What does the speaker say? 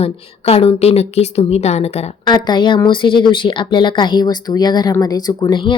काढून ते नक्कीच तुम्ही दान करा. आता या अमावस्येच्या दिवशी आपल्याला काही वस्तू या घरामध्ये चुकूनही